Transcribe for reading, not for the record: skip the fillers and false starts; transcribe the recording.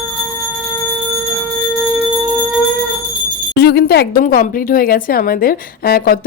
পুজো কিন্তু একদম কমপ্লিট হয়ে গেছে আমাদের। কত।